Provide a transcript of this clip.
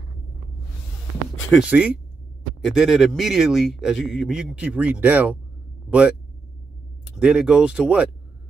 See? And then it immediately, as you can keep reading down, but then it goes to what?